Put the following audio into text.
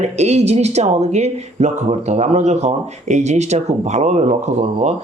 এই জিনিসটা আমাদেরকে লক্ষ্য করতে হবে। আমরা যখন এই জিনিসটা খুব ভালোভাবে লক্ষ্য করব,